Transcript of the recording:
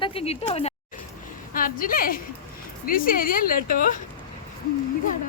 ഇതൊക്കെ കിട്ടും അവന. അർജുനേ, ഇത് ശരിയല്ല കേട്ടോ.